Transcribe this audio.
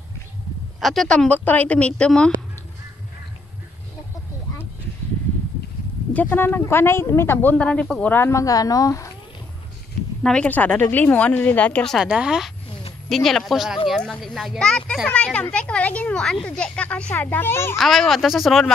Ato tambok tana itom-itom, oh. Dya tana nagkuan ay, may tabon tana di pag-uran, mag-ano. Nami karsada, dagli mo, ano di daad karsada, ha? Diin dya lapos. Dati sa may Tampik, wala ginhimuan to dya ka karsada pa. Away ko, to sa sunod.